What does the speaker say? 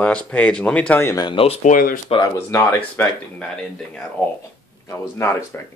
Last page, and let me tell you, man, no spoilers, but I was not expecting that ending at all. I was not expecting.